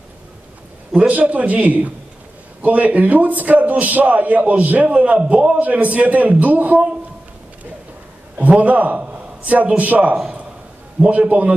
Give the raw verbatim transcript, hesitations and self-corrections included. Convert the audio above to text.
Лише тоді, коли людська душа є оживлена Божим Святим Духом, вона, ця душа, може повноцінно.